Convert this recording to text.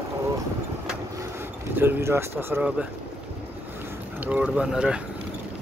और इधर भी रास्ता ख़राब है, रोड बन रहा है।